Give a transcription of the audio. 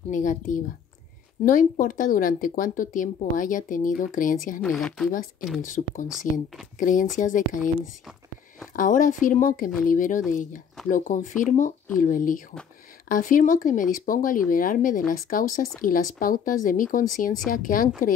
Negativa. No importa durante cuánto tiempo haya tenido creencias negativas en el subconsciente, creencias de carencia. Ahora afirmo que me libero de ellas, lo confirmo y lo elijo. Afirmo que me dispongo a liberarme de las causas y las pautas de mi conciencia que han creado.